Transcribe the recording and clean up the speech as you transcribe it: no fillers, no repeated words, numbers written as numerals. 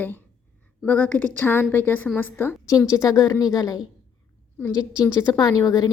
बघा किती छानपैकी असं मस्त चिंचेचा गर निघाला आहे, म्हणजे चिंचेचं पाणी वगैरे.